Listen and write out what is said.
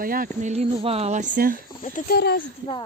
Як не лінувалася. А то раз, два.